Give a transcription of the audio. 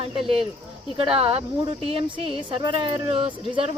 అంటే లేదు. ఇక్కడ 3 TMC సర్వరాయర్ రిజర్వ్.